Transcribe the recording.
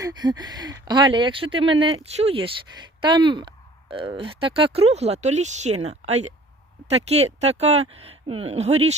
Галя, якщо ти мене чуєш, там така кругла, то ліщина, а така горіш.